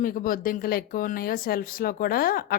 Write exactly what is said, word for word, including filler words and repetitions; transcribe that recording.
మీకు బొద్దింకలు ఎక్కువ ఉన్నాయో సెల్ఫ్స్లో కూడా.